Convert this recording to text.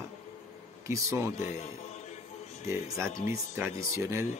qui sont des admis traditionnels.